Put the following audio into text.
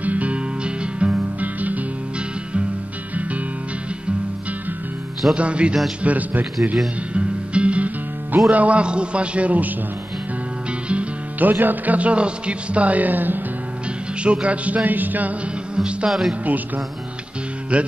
Co tam widać w perspektywie? Góra Łachufa się rusza. To dziadka Czorowski wstaje szukać szczęścia w starych puszkach. Lecz